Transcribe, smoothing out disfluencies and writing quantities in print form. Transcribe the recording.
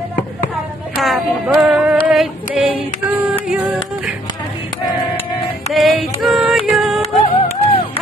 Happy birthday to you. Happy birthday to you.